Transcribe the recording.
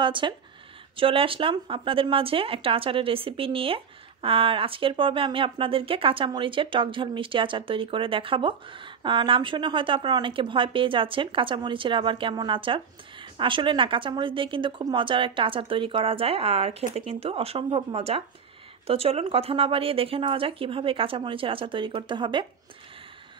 আছেন। চলে আসলাম আপনাদের মাঝে একটা আচারের রেসিপি নিয়ে। আর আজকের পর্বে আমি আপনাদেরকে কাঁচামরিচের টক ঝাল মিষ্টি আচার তৈরি করে দেখাবো। নাম শুনে হয়তো আপনারা অনেকে ভয় পেয়ে যাচ্ছেন, কাঁচামরিচের আবার কেমন আচার। আসলে না, কাঁচামরিচ দিয়ে কিন্তু খুব মজার একটা আচার তৈরি করা যায় আর খেতে কিন্তু অসম্ভব মজা। তো চলুন কথা না বাড়িয়ে দেখে নেওয়া যাক কীভাবে কাঁচামরিচের আচার তৈরি করতে হবে।